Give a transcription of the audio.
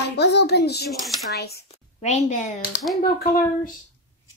Let's open the super size. Rainbow. Rainbow colors.